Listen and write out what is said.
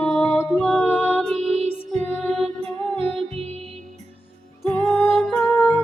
Modłami swymi. Tego.